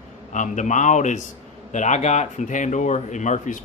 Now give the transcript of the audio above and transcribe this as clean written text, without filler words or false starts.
The mild is that I got from Tandoor in Murfreesboro.